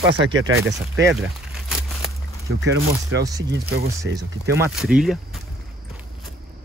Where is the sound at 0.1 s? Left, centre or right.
Right.